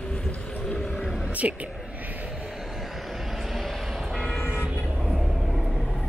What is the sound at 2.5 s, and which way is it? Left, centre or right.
Vehicle, centre.